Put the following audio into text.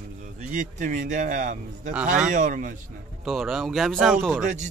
O'zi 7000 demayapmizda, tayyor mashina. To'g'ri, u gapingiz ham to'g'ri. Oltida.